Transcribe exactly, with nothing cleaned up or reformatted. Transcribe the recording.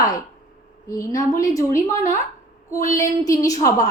এই না বলে জরিমানা করলেন তিনি সবাই।